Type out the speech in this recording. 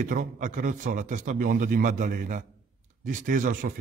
Pietro accarezzò la testa bionda di Maddalena, distesa al suo fianco.